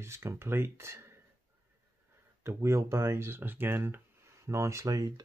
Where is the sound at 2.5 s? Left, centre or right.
Right.